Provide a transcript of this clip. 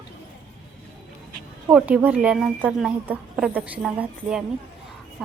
ओटी भरल्यानंतर नाही तर प्रदक्षिणा घातली आम्ही.